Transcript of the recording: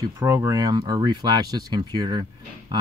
To program or reflash this computer.